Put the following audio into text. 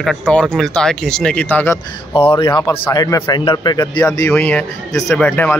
का टॉर्क मिलता है, खींचने की ताकत। और यहाँ पर साइड में फेंडर पे गद्दियाँ दी हुई हैं जिससे बैठने वाले।